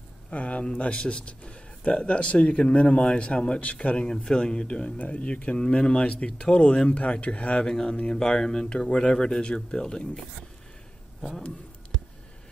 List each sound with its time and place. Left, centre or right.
0.3 s speech: left
0.7 s a man's voice: left
7.6 s a man's voice: centre